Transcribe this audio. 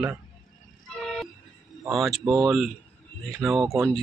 5 ball, देखना होगा कौन।